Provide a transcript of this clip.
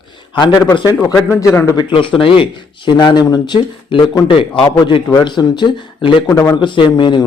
100% 1 నుంచి 2 బిట్లు వస్తున్నాయి. సినానిమ్ నుంచి, లేకుంటే ఆపోజిట్ వర్డ్స్ నుంచి, లేకుంటే మనకు సేమ్ మీనింగ్.